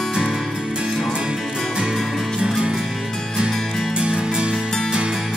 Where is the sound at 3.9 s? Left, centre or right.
Right.